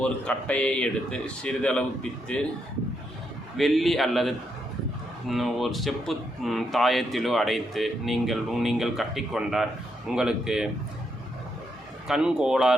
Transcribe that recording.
ஒரு கட்டையை எடுத்து சிறிதளவு பித்து வெள்ளி அல்லது ஒரு செப்பு தாயத்திலோ அடைத்து நீங்கள் கட்டிக்கொண்டால் உங்களுக்கு கண் கோளாறு.